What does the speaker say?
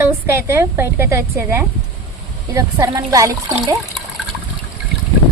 ఉసుక అయితే బయటకు అయితే వచ్చేదే. ఇది ఒకసారి మనం గాలించుకుంటే.